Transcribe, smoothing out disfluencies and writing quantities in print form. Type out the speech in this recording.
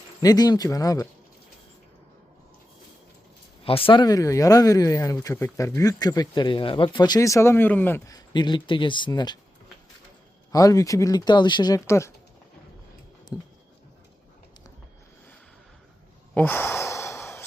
Ne diyeyim ki ben abi? Hasar veriyor, yara veriyor yani bu köpekler. Büyük köpekler ya. Bak façayı salamıyorum ben. Birlikte gezsinler. Halbuki birlikte alışacaklar. Of.